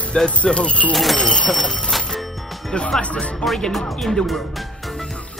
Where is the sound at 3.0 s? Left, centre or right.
Left.